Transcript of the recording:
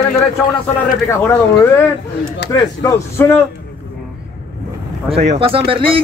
Tienen derecho a una sola réplica, jurado. Muy bien. 3, 2, 1. Paso yo. Pasan Berlín.